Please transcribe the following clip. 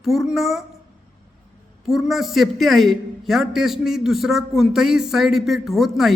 पूर्ण पूर्ण सेफ्टी आहे. ह्या टेस्टनी दुसरा कोणताही साईड इफेक्ट होत नाही.